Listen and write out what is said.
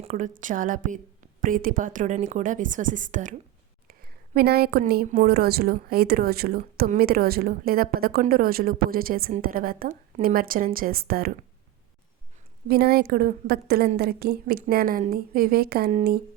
వినాయకుడు చాలా ప్రీతిపాత్రుడని కూడా విశ్వసిస్తారు. వినాయకుడిని 3 రోజులు, 5 రోజులు, 9 రోజులు లేదా 11 రోజులు పూజ చేసిన తర్వాత నిమజ్జనం చేస్తారు. వినాయకుడు భక్తులందరికీ విజ్ఞానాన్ని, వివేకాన్ని.